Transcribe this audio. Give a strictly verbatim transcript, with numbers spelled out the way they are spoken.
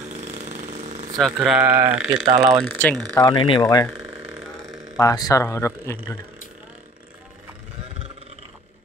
Segera kita launching tahun ini pokoknya. Pasar Horeg Indonesia.